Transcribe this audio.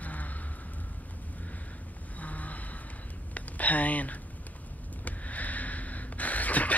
The pain. The